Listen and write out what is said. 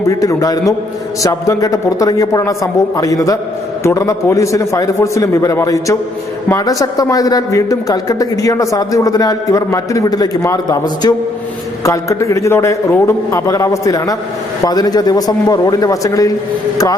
വീട്ടിലുണ്ടായിരുന്നു. ശബ്ദം കേട്ട് പുറത്തിറങ്ങിയപ്പോഴാണ് സംഭവം അറിയുന്നത്. തുടർന്ന് പോലീസിലും ഫയർഫോഴ്സിലും വിവരം അറിയിച്ചു. മഴ ശക്തമായതിനാൽ വീണ്ടും കൽക്കെട്ട് ഇടിയേണ്ട സാധ്യതയുള്ളതിനാൽ ഇവർ മറ്റൊരു വീട്ടിലേക്ക് മാറി താമസിച്ചു. കൽക്കെട്ട് ഇടിഞ്ഞതോടെ റോഡും അപകടാവസ്ഥയിലാണ്. 15 ദിവസം മുമ്പ് റോഡിന്റെ വശങ്ങളിൽ